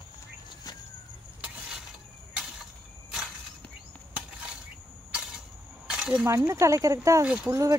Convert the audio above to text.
இது மண்ணு கலைக்கிறதுக்கு தான் அது புல்லு.